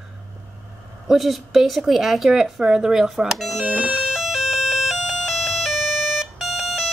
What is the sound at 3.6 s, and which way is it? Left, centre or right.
Speech, right.